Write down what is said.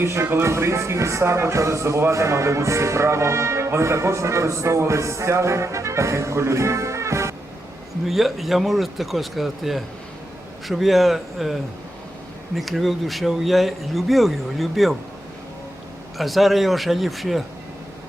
Коли українські міста почали здобувати магдебурзьке право, вони також використовували стяги таких кольорів. Ну, я можу таке сказати, щоб я не кривив душею, я любив його, любив. А зараз його ще ліпше.